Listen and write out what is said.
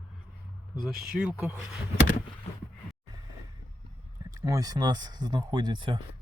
Защілках. Ось у нас знаходяться.